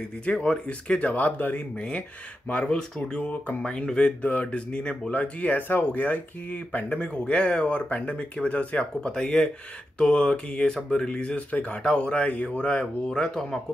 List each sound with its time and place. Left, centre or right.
0.2 s speech: left
4.2 s speech: left; by 13.6 s centre